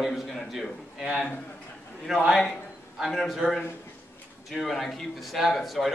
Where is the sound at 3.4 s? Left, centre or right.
Centre.